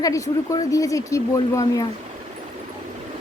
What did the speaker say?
শুরু করে দিয়েছে, কি বলবো আমি আর।